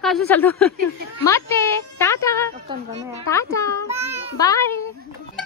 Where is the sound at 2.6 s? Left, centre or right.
Centre.